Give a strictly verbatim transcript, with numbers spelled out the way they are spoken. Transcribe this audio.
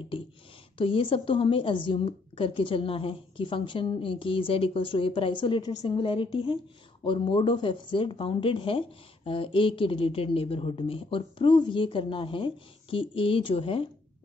तो ये सब तो हमें अज्यूम करके चलना है कि फंक्शन की z equals to ए पर आइसोलेटेड सिंगुलैरिटी है और mod of f z bounded है ए के डिलीटेड नेबरहुड में, और प्रूव ये करना है कि ए जो है।